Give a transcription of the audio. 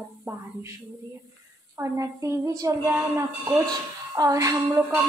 बारिश हो रही है और ना टीवी चल रहा है ना कुछ। और हम लोग का।